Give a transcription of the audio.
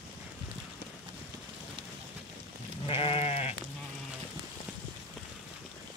(no speech)